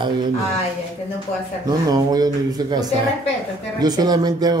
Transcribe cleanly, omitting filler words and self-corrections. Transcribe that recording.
Yo no. Ay, este no puede hacer nada. No, no, yo no soy casado. Usted respeta, usted respeta. Yo solamente hago.